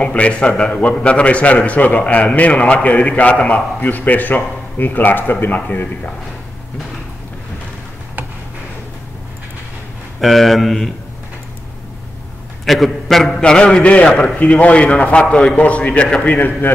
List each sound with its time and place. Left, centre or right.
0.0 s a man's voice: left
10.2 s a man's voice: centre
12.6 s a man's voice: centre
13.4 s a man's voice: centre